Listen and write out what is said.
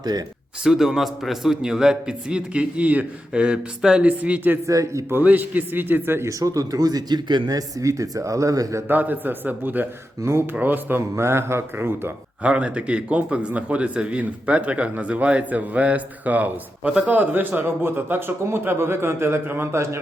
Всюди у нас присутні LED-підсвітки, і стелі світяться, і полички світяться, і що тут, друзі, тільки не світиться. Але виглядати це все буде ну просто мега круто. Гарний такий комплекс, знаходиться він в Петриках, називається West House. Отака от вийшла робота. Так що кому треба виконати електромонтажні